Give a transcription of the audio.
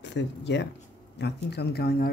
Yeah, I think I'm going over.